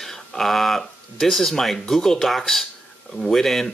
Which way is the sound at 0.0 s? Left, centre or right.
Centre.